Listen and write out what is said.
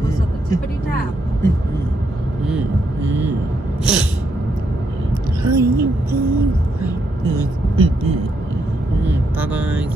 Was at the tippity tap. Bye bye.